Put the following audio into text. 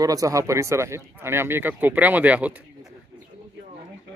सरोवराचा हा परिसर आहे आणि आम्ही एका कोपऱ्यामध्ये आहोत.